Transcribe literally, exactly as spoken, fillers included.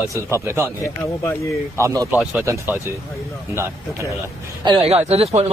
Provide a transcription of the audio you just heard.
To the public, aren't you? Okay, and what about you? I'm not obliged to identify to you. Oh, you're not? No. Okay. No, no, no. Anyway, guys, at this point.